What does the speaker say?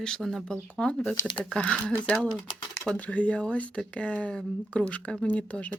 Вийшла на балкон випити каву, взяла в подруги я ось таке кружка. Мені теж.